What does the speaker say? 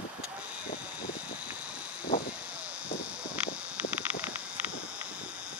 (no speech)